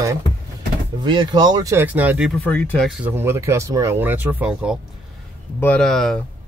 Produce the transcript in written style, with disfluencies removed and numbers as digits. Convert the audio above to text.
Via call or text. Now, I do prefer you text because if I'm with a customer, I won't answer a phone call. But